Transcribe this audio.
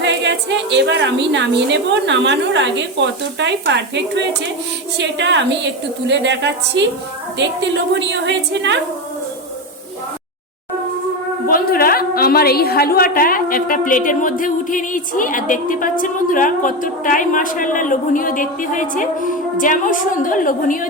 হয়ে গেছে, এবার আমি নামিয়ে নেব। নামানোর আগে কতটাই পারফেক্ট হয়েছে সেটা আমি একটু তুলে দেখাচ্ছি। দেখতে লোভনীয় হয়েছে না? বন্ধুরা, আমার এই হালুয়াটা একটা প্লেটের মধ্যে উঠিয়ে নিয়েছি। আর দেখতে পাচ্ছেন বন্ধুরা, কতটাই মাশাআল্লাহ লোভনীয় দেখতে হয়েছে। যেমন সুন্দর লোভনীয়।